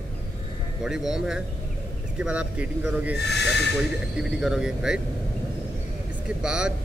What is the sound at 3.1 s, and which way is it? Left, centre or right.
Speech, left.